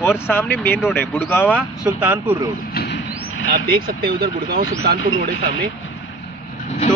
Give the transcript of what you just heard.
और सामने main road है गुड़गांव सुल्तानपुर रोड, आप देख सकते हैं उधर गुड़गांव सुल्तानपुर रोड है सामने। तो।